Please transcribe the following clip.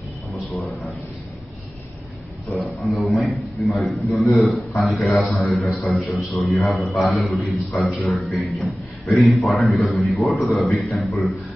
ரொம்ப ஸ்லோவாக இருக்காங்க. ஸோ அந்த உமை இது மாதிரி இது வந்து காஞ்சி கைலாசநாதர் இருக்கிற sculpture. So you have a parallel between sculpture and painting. Very important because when you go to the big temple.